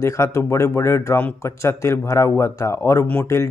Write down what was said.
देखा तो बड़े बड़े ड्रम कच्चा तेल भरा हुआ था और मोटेल।